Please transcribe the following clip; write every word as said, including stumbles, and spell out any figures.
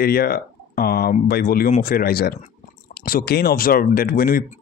Area uh, by volume of a riser. So Kane observed that when we